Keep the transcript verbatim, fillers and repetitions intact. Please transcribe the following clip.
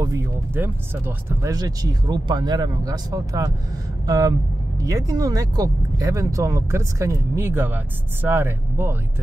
Ovi ovde, sa dosta ležećih rupa, neravnog asfalta. Um, jedino neko eventualno krckanje migavac, care, boli te.